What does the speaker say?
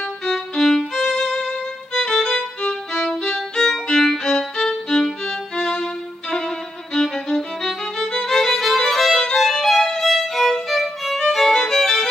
(no speech)